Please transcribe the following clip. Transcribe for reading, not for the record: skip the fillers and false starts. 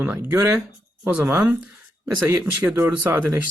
Göre o zaman mesela 72'ye 4'ü sadeleştir.